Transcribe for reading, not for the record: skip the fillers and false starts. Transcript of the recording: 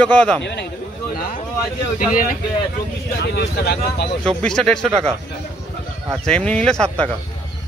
কত দাম? 24টা 150 টাকা। আচ্ছা, এমনি নিলে 7 টাকা।